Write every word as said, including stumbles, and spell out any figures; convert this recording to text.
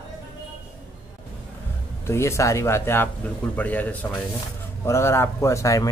तो ये सारी बातें आप बिल्कुल बढ़िया से समझ लें। और अगर आपको असाइनमेंट।